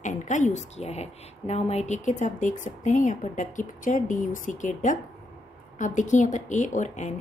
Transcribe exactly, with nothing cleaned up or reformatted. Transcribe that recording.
N का use किया है। Now my dear kids, आप देख सकते हैं यहाँ पर डक की picture, D you see K duck. आप देखिए यहाँ पर ए और एन।